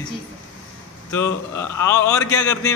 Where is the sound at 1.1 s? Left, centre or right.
Centre.